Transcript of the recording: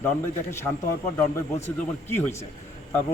ডন ভাই দেখে শান্ত হওয়ার পর ডন ভাই বলছে যে ওর কী হয়েছে। তারপর।